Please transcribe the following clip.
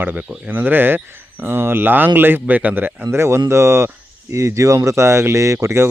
ಮಾಡಬೇಕು. ಏನಂದರೆ long life ಬೇಕಂದರೆ, ಅಂದರೆ ಒಂದು ಈ ಜೀವಾಮೃತ ಆಗಲಿ, ಕೊಟ್ಟಿಗೆ.